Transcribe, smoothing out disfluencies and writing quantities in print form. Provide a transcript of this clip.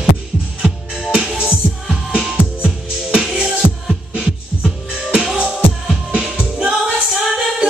No, it's time to